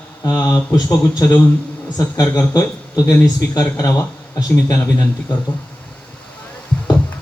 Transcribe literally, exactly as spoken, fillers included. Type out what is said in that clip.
अ, पुष्पगुच्छ देऊन सत्कार करतोय, तो त्यांनी स्वीकार करावा अशी मी त्यांना विनंती करतो.